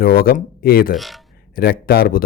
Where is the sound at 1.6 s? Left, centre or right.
Left.